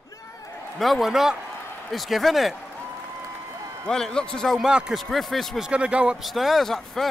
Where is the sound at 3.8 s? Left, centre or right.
Centre.